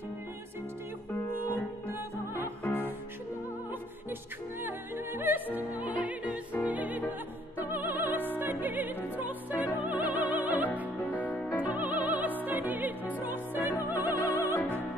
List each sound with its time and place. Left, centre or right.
1.9 s music: right
2.6 s music: left
4.6 s music: right
5.7 s opera: right
7.1 s music: right
8.4 s opera: right
11.1 s music: left
11.6 s music: right